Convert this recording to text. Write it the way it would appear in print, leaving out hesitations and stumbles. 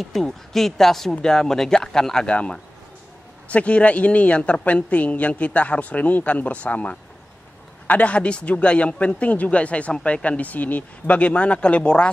Itu kita sudah menegakkan agama. Saya kira ini yang terpenting yang kita harus renungkan bersama. Ada hadis juga yang penting juga saya sampaikan di sini, bagaimana kolaborasi.